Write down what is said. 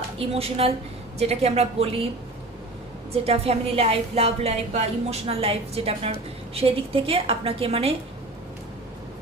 Emotional যেটাকে আমরা বলি, যেটা family life, love life বা ইমোশনাল লাইফ যেটা আপনার, সেদিক থেকে আপনাকে মানে।